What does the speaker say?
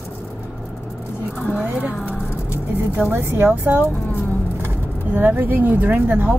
Is it good? Is it delicioso? Is it everything you dreamed and hoped?